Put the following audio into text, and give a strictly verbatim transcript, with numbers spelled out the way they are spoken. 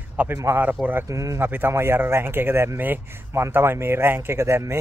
අපි මාර පොරක්, අපි තමයි අර රෑන්ක් එක දැම්මේ, මං තමයි මේ රෑන්ක් එක දැම්මේ.